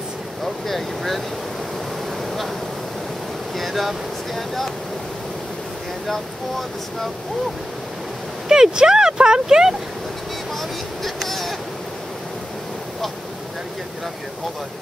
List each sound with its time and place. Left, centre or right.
0.7 s speech: centre
3.5 s speech: centre
8.5 s speech: centre
11.1 s a sound: centre